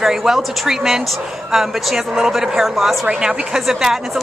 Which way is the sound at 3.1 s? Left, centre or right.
Centre.